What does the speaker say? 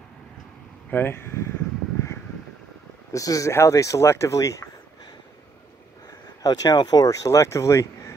Okay. This is how they selectively, how Channel 4 selectively